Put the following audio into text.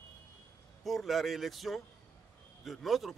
Pour la réélection de notre